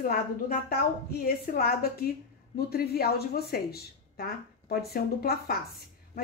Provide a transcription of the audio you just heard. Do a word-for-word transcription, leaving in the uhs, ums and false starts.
Lado do Natal e esse lado aqui no trivial de vocês, tá? Pode ser um dupla face.